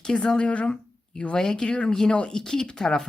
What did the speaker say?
Kez alıyorum. Yuvaya giriyorum. Yine o iki ip tarafı.